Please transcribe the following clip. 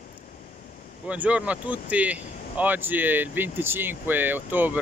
Buongiorno a tutti, oggi è il 25 ottobre.